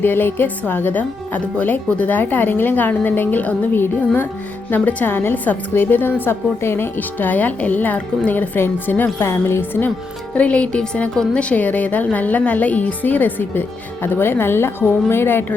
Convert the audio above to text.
വീഡിയോയിലേക്ക് സ്വാഗതം. അതുപോലെ പുതുതായിട്ട് ആരെങ്കിലും കാണുന്നുണ്ടെങ്കിൽ ഒന്ന് വീഡിയോ ഒന്ന് നമ്മുടെ ചാനൽ സബ്സ്ക്രൈബ് ചെയ്തൊന്ന് സപ്പോർട്ട് ചെയ്യണേ. ഇഷ്ടമായാൽ എല്ലാവർക്കും നിങ്ങളുടെ ഫ്രണ്ട്സിനും ഫാമിലീസിനും റിലേറ്റീവ്സിനൊക്കെ ഒന്ന് ഷെയർ ചെയ്താൽ നല്ല നല്ല ഈസി റെസിപ്പി, അതുപോലെ നല്ല ഹോം മെയ്ഡായിട്ടുള്ള.